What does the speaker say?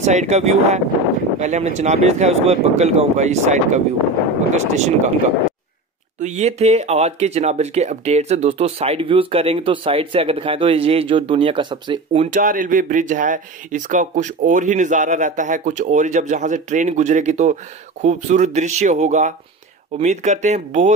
Side का view है, पहले हमने चिनाब ब्रिज था, उसके बाद बक्कल गांव का इस साइड का व्यू, बक्कल स्टेशन का। तो ये थे आज के चिनाब ब्रिज के अपडेट्स। दोस्तों साइड व्यूज करेंगे तो साइड से अगर दिखाएं तो ये जो दुनिया का सबसे ऊंचा रेलवे ब्रिज है, इसका कुछ और ही नज़ारा रहता है, कुछ और ही जब जहां से ट्रेन गुजरेगी तो खूबसूरत दृश्य होगा। उम्मीद करते हैं बहुत।